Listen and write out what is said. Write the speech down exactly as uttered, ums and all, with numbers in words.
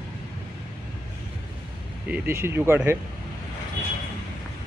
ये देशी जुगाड़ है।